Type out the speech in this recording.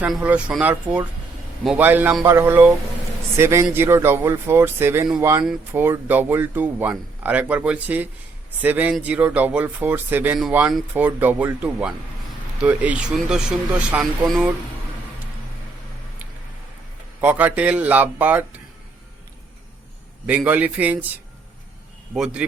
হলো Sonarpur. Mobile number হলো 7044714221। আর একবার বলছি, 7044714221। তো এই সুন্দর সুন্দর সানকনুর, cockatiel, lovebird, Bengali Finch, Badri.